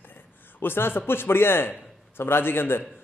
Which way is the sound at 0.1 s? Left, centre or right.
Left.